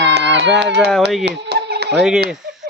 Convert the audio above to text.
ব্যাস ব্যাস, হয়ে গেছে, হয়ে গেছে।